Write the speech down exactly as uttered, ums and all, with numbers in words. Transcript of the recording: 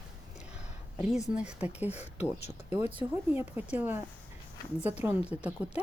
Різних таких точок. І от сьогодні я б хотіла затронути таку тему.